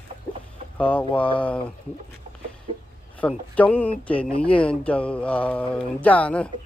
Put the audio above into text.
Ho uas feem coob ces nws yeej ncaws ncaj na.